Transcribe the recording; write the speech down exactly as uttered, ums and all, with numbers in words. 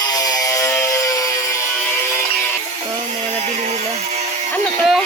Oh, mga nabili nila. Ano to?